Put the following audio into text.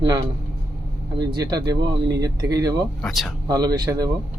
না না, আমি যেটা দেবো আমি নিজের থেকেই দেবো। আচ্ছা। ভালোবেসে দেবো।